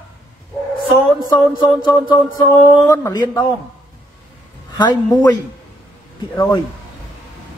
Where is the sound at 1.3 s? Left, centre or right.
Centre.